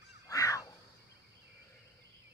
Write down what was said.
Wow.